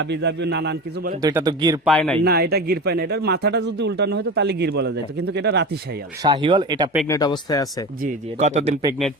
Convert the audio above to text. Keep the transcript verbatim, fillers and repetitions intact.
হাবি জাবি নানান কিছু বলে। কিন্তু এটা তো গির পায় নাই। না, এটা গির পায় না। এটার মাথাটা যদি উল্টানো হতো তাহলে গির বলা যেত, কিন্তু এটা রাতি শাহিওয়াল। শাহিওয়াল, এটা প্রেগনেন্ট অবস্থায় আছে। জি জি। এটা কতদিন প্রেগনেন্ট?